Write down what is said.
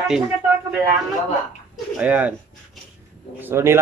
Ayan. So, nila.